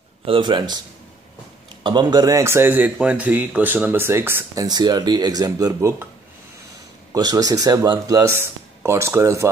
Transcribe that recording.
Hello friends, अब हम कर रहे हैं exercise 8.3 question number 6 NCERT exemplar book. Question number 6 है 1 plus cot square alpha।